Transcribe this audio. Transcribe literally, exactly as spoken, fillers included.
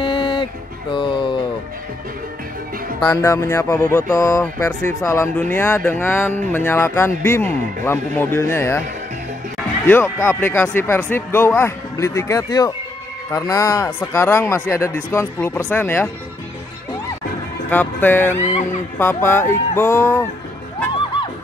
Tuh. Tanda menyapa Bobotoh Persib salam dunia dengan menyalakan beam lampu mobilnya ya. Yuk ke aplikasi Persib Go ah, beli tiket yuk. Karena sekarang masih ada diskon sepuluh persen ya. Kapten Papa Iqbo.